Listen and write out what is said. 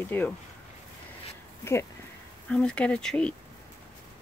Do. Look at Mama's got a treat.